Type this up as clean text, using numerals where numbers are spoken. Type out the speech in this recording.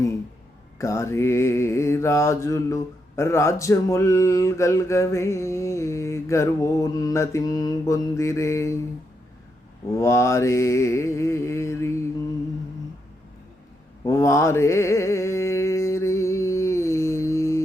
కారే రాజులు రాజ్యముల్ గల్గవే గర్వోన్నతిం పొందిరే వారేరి వారేరి.